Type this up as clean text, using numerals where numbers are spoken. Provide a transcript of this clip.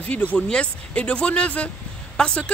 vie de vos nièces et de vos neveux. Parce que